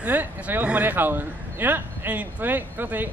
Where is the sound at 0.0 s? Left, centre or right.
Right.